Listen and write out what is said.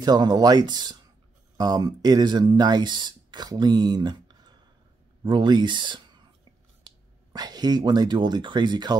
On the lights, it is a nice, clean release. I hate when they do all the crazy colors.